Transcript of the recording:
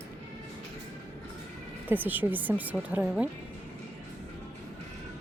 1800 гривень.